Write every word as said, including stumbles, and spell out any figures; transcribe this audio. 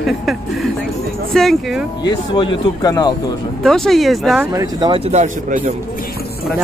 Thank you. Есть свой YouTube канал тоже. Тоже есть, да? Значит, Смотрите, давайте дальше пройдем.